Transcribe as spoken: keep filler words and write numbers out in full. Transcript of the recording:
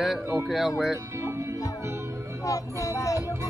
Okay, I'll wait.